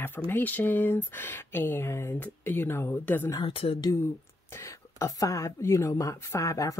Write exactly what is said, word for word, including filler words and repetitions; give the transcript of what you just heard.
Affirmations, and, you know, it doesn't hurt to do a five, you know, my five affirmations.